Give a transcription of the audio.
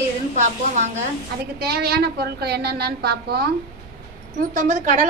இதுன்னு பார்ப்போம் வாங்க. அதுக்கு தேவையான பொருட்கள் என்னென்னு பார்ப்போம். 150 கடலை.